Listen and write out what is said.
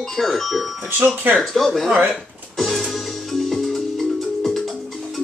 Character. Fictional character. Let's go, man. Alright.